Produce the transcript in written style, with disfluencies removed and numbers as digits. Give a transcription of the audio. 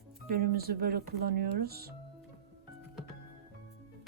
Önümüzü böyle kullanıyoruz.